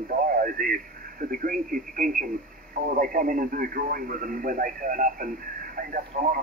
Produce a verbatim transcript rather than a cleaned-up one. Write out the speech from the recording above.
Biros here, but the green kids pinch them, or they come in and do drawing with them when they turn up, and end up with a lot of.